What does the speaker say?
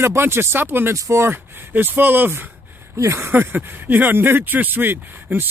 A bunch of supplements for is full of, you know, NutraSweet and